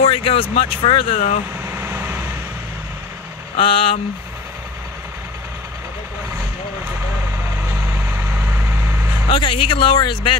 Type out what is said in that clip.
Before he goes much further, though. Okay, he can lower his bed.